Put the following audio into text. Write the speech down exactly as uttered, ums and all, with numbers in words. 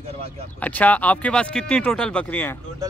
अच्छा, आपके पास कितनी टोटल बकरियां हैं? टोटल।